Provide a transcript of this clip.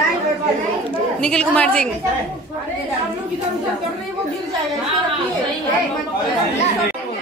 Nikhil Kumar Singh.